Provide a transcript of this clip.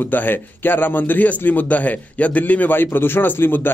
मुद्दा है? क्या राम मंदिर ही असली मुद्दा है या दिल्ली में वायु प्रदूषण असली मुद्दा?